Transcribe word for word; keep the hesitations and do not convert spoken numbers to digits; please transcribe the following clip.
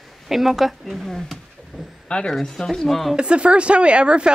Hey, Mocha. Her udder is so small. It's the first time we ever found.